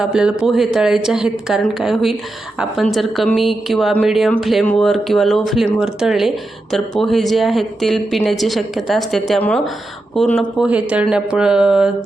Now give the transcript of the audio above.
आपल्याला पोहे तळायचे आहेत, कारण काय होईल, आपण जर कमी किंवा मीडियम फ्लेमवर किंवा लो फ्लेमवर तळले तर पोहे जे आहेत तेल पिण्याची शक्यता असते. त्यामुळं पूर्ण पोहे तळण्या.